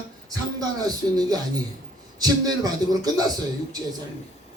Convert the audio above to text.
상관할 수 있는 게 아니에요. 침례를 받음으로 끝났어요. 육체의 삶이.